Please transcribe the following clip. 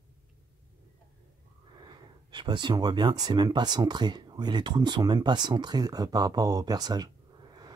Je sais pas si on voit bien, c'est même pas centré. Vous voyez, les trous ne sont même pas centrés par rapport au perçage.